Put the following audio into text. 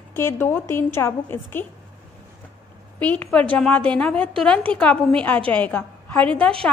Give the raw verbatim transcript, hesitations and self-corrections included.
के दो तीन चाबुक इसकी पीठ पर जमा देना, वह तुरंत ही काबू में आ जाएगा। हरिदास।